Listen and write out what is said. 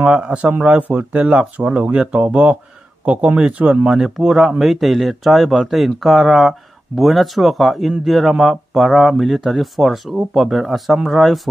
Assam Rifle te lak chuan lo nge to bo. COCOMI chuan Manipura Meitei le tribal te inkara buaina chuaka India rama paramilitary force upa ber Assam Rifle.